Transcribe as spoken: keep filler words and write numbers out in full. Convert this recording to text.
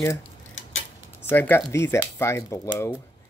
So I've got these at Five Below.